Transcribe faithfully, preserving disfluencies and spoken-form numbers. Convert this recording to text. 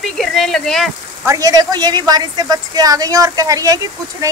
भी गिरने लगे हैं। और ये देखो, ये भी बारिश से बच के आ गई हैं और कह रही है कि कुछ नहीं।